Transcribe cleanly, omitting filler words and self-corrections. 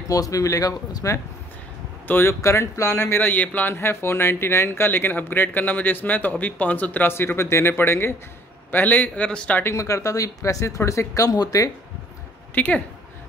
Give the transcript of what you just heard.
Atmos भी मिलेगा उसमें। तो जो करंट प्लान है मेरा ये प्लान है 499 का, लेकिन अपग्रेड करना मुझे इसमें तो अभी 583 रुपये देने पड़ेंगे। पहले अगर स्टार्टिंग में करता तो ये पैसे थोड़े से कम होते, ठीक है।